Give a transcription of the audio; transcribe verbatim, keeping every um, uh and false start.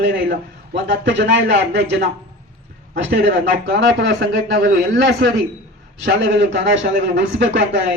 ಇಲ್ಲ. ಒಂದು ಹತ್ತು ಜನ ಇಲ್ಲ ಹದಿನೈದು ಜನ ಅಷ್ಟೇ ಇದ್ದಾರೆ. ನಾವು ಕನ್ನಡ ಪರ ಸಂಘಟನೆಗಳು ಎಲ್ಲ ಸೇರಿ ಶಾಲೆಗಳು, ಕನ್ನಡ ಶಾಲೆಗಳು ಉಳಿಸ್ಬೇಕು ಅಂತ.